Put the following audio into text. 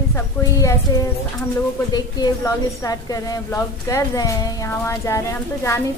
सब कोई ऐसे हम लोगों को देख के व्लॉग स्टार्ट कर रहे हैं, व्लॉग कर रहे हैं, यहाँ वहाँ जा रहे हैं। हम तो जा नहीं।